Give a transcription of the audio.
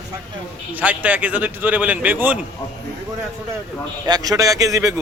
60 টাকা কেজি। একটু জোরে বলেন। বেগুন 100 টাকা কেজি বেগুন।